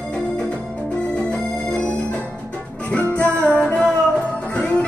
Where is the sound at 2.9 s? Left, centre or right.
Centre.